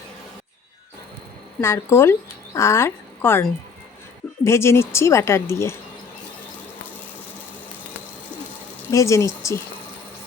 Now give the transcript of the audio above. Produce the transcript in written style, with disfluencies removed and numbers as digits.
নারকোল আর কর্ন ভেজে নিচ্ছি বাটার দিয়ে ভেজে নিচ্ছি।